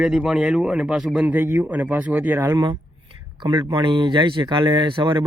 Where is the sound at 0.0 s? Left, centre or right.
Centre.